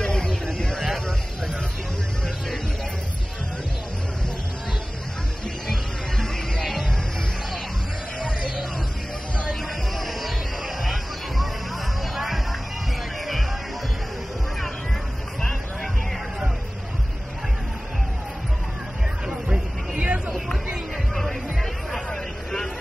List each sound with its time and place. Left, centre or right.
0.0 s a sound: centre
5.7 s music: centre
9.5 s music: centre
19.2 s chatter: centre
21.1 s music: centre
21.9 s vehicle: centre